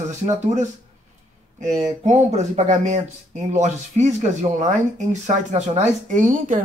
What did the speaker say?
Assinaturas, compras e pagamentos em lojas físicas e online, em sites nacionais e